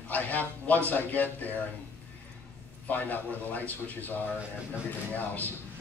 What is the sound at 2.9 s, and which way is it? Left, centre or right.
A man's voice, left.